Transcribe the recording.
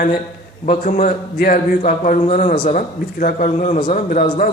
Yani bakımı diğer büyük akvaryumlara nazaran, bitkili akvaryumlara nazaran biraz daha